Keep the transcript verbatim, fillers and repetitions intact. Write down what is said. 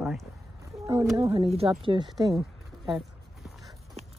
Bye. Oh no, honey, you dropped your thing. Gotta